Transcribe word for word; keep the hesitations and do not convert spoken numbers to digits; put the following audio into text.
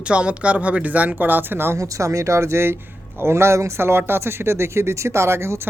চমৎকারভাবে ডিজাইন করা আছে। নাও হচ্ছে আমি এটার যেই ওড়না এবং সালোয়ারটা আছে সেটা দেখিয়ে দিচ্ছি। তার আগে হচ্ছে।